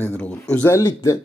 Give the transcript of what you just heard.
neden olur. Özellikle